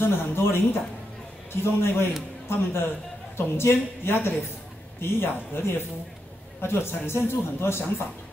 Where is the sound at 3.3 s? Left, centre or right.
Left.